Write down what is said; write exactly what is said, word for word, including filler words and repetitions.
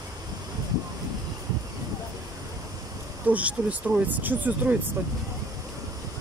Тоже, что ли, строится? Что все строится-то?